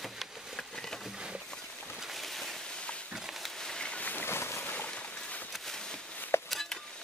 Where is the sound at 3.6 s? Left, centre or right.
Centre.